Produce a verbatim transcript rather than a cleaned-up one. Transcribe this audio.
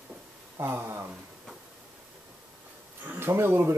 Um, tell me a little bit.